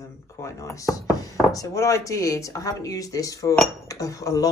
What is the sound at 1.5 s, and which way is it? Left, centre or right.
Speech, centre.